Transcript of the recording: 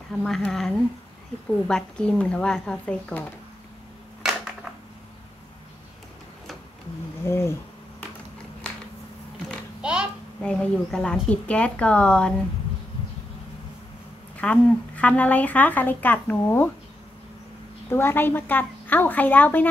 ทำอาหารให้ปู่บัตรกินค่ะว่าทอดไส้กรอก นี่เลย ได้มาอยู่กับหลานปิดแก๊สก่อน คันอะไรคะอะไรกัดหนู ตัวอะไรมากัด เอ้าไข่ดาวไปไหน